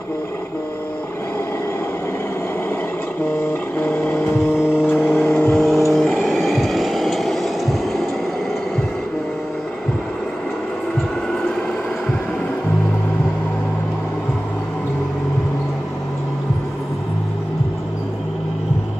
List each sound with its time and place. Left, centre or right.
3.3 s a sound: left
4.8 s vehicle: left
5.6 s vehicle: centre